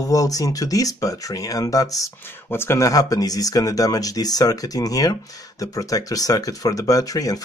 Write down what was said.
Volts into this battery, and that's what's going to happen is it's going to damage this circuit in here, the protector circuit for the battery, and